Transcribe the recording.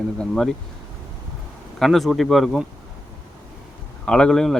அந்த மாதிரி கண்ணு சூட்டிப்பாக இருக்கும். அழகுலையும்.